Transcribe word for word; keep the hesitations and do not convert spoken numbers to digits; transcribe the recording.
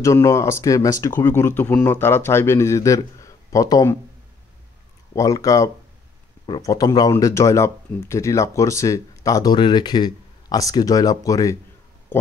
জন্য আজকে ম্যাচটি খুবই গুরুত্বপূর্ণ। তারা চাইবে নিজেদের প্রথম ওয়ার্ল্ড কাপ প্রথম রাউন্ডের জয়লাভ যেটি লাভ করছে তা ধরে রেখে আজকে জয়লাভ করে।